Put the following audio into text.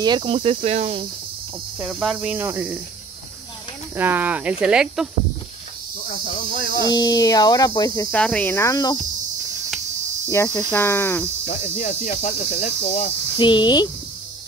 Ayer, como ustedes pudieron observar, vino el selecto. Y ahora pues se está rellenando. Ya se está... Sí, hacía falta selecto, va. Sí.